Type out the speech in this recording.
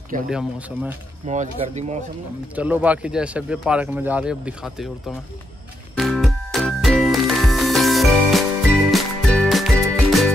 बढ़िया मौसम है, मौज कर दी मौसम ने। चलो बाकी जैसे भी पार्क में जा रहे हैं, अब दिखाते हैं और तो मैं।